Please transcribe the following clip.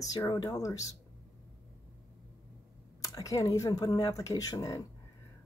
$0. I can't even put an application in.